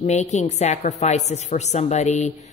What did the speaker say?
Making sacrifices for somebody.